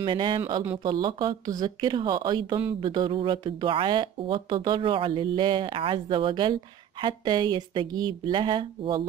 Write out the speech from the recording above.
منام المطلقة تذكرها أيضا بضرورة الدعاء والتضرع لله عز وجل حتى يستجيب لها. والله.